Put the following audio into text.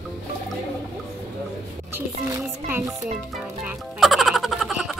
Choosing expensive one that for Daddy.